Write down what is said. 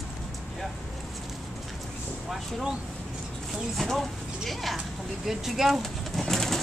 Yeah. Wash it off. Cleanse it off. Yeah. We'll be good to go.